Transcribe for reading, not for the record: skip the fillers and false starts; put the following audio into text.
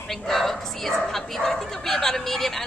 And go, because he is a puppy, but I think he'll be about a medium.